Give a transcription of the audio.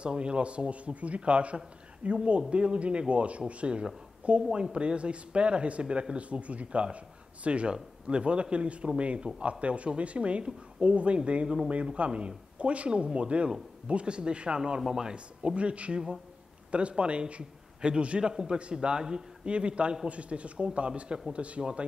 Em relação aos fluxos de caixa e o modelo de negócio, ou seja, como a empresa espera receber aqueles fluxos de caixa, seja levando aquele instrumento até o seu vencimento ou vendendo no meio do caminho. Com este novo modelo, busca-se deixar a norma mais objetiva, transparente, reduzir a complexidade e evitar inconsistências contábeis que aconteciam até